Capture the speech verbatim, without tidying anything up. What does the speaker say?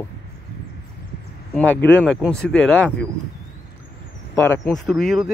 uma grana considerável para construí-lo.